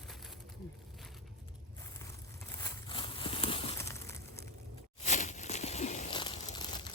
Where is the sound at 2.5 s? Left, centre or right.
Centre.